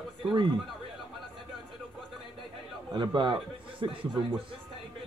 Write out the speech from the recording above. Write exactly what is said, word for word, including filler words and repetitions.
Three. And about six of them were.